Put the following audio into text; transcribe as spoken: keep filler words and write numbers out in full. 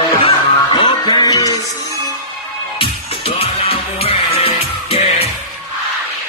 Ok. Todas las mujeres que.